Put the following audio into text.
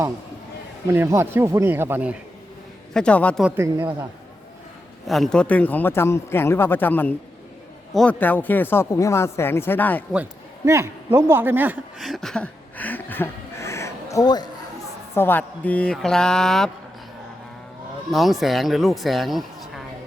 อง มันนี่ฮอดคิวผู้นี้ครับบัดนี้ เขาเจ้าว่าตัวตึงเนี่ยว่าซะ อันตัวตึงของประจำแก่งหรือว่าประจำมัน โอ้แต่โอเคซอกุ้งเนี่ยมาแสงนี่ใช้ได้โอ้ยเนี่ยหลงบอกได้ไหม โอ้ย สวัสดีครับ น้องแสงหรือลูกแสง ใช่